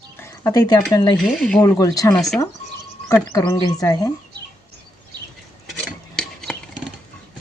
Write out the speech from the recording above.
आता इथे आपल्याला हे गोल गोल छान असं कट करून घ्यायचं आहे.